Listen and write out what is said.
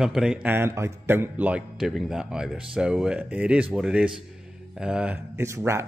Company, and I don't like doing that either. So it is what it is. It's rat.